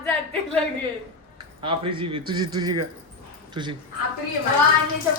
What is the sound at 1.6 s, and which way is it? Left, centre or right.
A man's voice, centre.